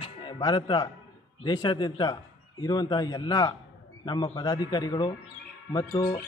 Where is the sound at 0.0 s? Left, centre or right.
Centre.